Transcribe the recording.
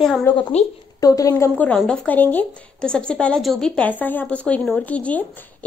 हम लोग अपनी टोटल इनकम को राउंड ऑफ करेंगे। तो सबसे पहला जो भी पैसा है आप उसको इग्नोर कीजिए।